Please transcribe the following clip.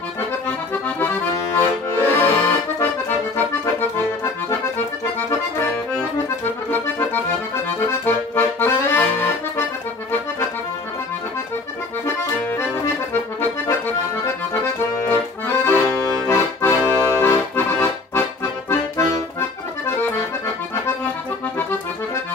(no speech)